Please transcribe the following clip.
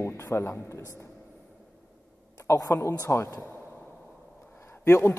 Verlangt ist. Auch von uns heute. Wir